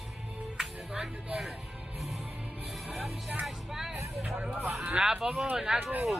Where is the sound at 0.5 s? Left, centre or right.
Centre.